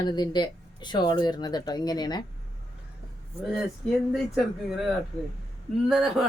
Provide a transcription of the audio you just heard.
ഇതിന്റെ ഷോൾ വരുന്നത് കേട്ടോ, ഇങ്ങനെയാണ്. എന്താ ഈ ചെറുക്ക് ഇങ്ങനെ കാട്ടുന്നത്? ഇന്നലെ.